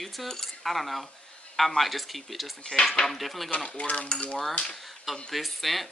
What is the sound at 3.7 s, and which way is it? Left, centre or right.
Cutlery, left.